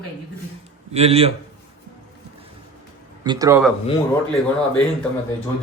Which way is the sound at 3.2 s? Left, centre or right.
Centre.